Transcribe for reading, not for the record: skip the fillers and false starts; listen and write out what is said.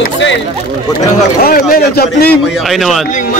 Ay, mira, Chaplin. Ahí nomás.